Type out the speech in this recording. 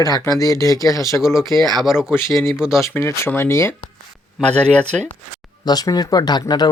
ঢাকনা দিয়ে ঢেকে শসাগুলোকে আবারও কষিয়ে নিব 10 মিনিট সময় নিয়ে। মাঝারি আছে। 10 মিনিট পর ঢাকনাটা।